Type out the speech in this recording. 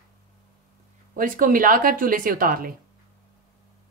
और इसको मिलाकर चूल्हे से उतार लें।